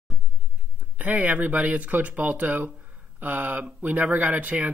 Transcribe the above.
Hey everybody, it's Coach Balto. We never got a chance.